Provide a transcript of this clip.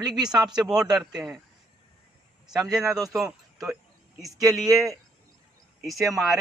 Public भी सांप से बहुत डरते हैं, समझे ना दोस्तों। तो इसके लिए इसे मारे।